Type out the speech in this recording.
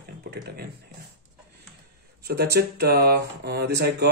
I can put it again. Yeah. So that's it. This I got.